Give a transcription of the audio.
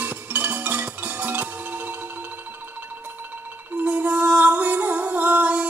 ในนามวินัย